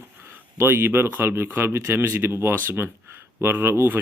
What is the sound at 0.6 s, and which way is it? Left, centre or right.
Speech, right.